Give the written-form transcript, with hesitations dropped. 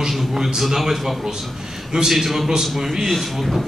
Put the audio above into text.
Можно будет задавать вопросы. Мы все эти вопросы будем видеть. Вот.